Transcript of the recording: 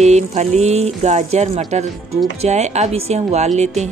फली, गाजर, मटर डूब जाए। अब इसे हम उबाल लेते हैं।